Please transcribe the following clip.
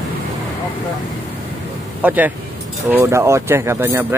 Oceh. Udah oceh katanya, Bre.